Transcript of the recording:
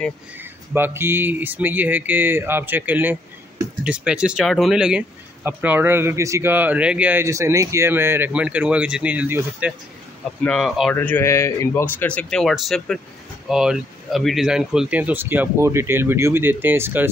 बाकी इसमें यह है कि आप चेक कर लें, डिस्पैचेस स्टार्ट होने लगे। अपना ऑर्डर अगर किसी का रह गया है जिसने नहीं किया है, मैं रेकमेंड करूँगा कि जितनी जल्दी हो सकता है अपना ऑर्डर जो है इनबॉक्स कर सकते हैं व्हाट्सएप पर। और अभी डिज़ाइन खोलते हैं तो उसकी आपको डिटेल वीडियो भी देते हैं। इसका।